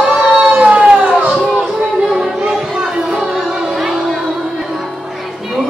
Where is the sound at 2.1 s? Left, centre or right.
Centre.